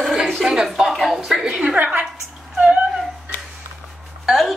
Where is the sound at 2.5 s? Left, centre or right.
Right.